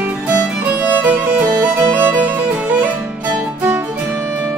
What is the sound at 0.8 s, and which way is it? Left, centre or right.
Music, right.